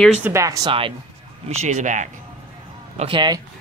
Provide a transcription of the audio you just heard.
Here's the back side. Let me show you the back. Okay?